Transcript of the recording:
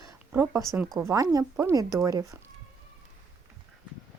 Про пасинкування помідорів.